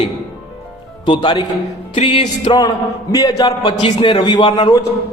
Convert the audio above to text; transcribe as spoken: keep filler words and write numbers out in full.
તો તારીખ ત્રીસ ત્રણ બે હજાર પચીસને રવિવારના રોજ.